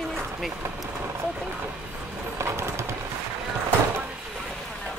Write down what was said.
Me. So thank you.